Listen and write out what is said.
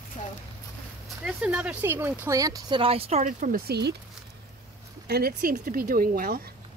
So this is another seedling plant that I started from a seed, and it seems to be doing well.